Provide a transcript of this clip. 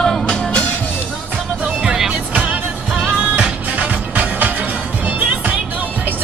Here I am.